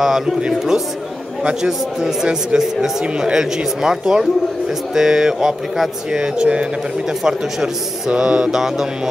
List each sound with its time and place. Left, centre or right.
0.4 s a man's voice: centre